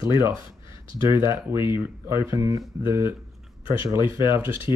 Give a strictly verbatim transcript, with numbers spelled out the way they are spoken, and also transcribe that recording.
The lid off. To do that, we open the pressure relief valve just here.